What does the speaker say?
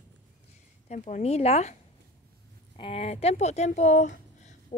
Tenpo ni la, tenpo.